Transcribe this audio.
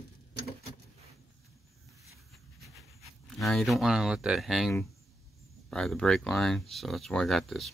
Now you don't want to let that hang by the brake line, so that's why I got this